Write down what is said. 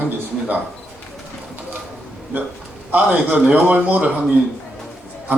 게 있습니다. 안에 그 내용을 뭐를 하니.